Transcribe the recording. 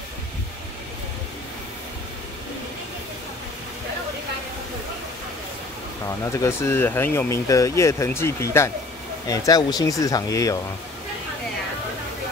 好，那这个是很有名的叶藤记皮蛋，在吴兴市场也有啊。